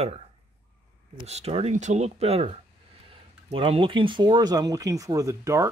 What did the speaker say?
Better. It is starting to look better. What I'm looking for is I'm looking for the dark.